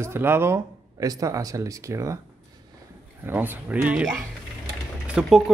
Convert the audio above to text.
De este lado, esta hacia la izquierda. Vamos a abrir. Está un poco